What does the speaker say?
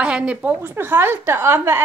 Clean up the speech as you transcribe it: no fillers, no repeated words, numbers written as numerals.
Hanne Brugsen, hold da op, hvad.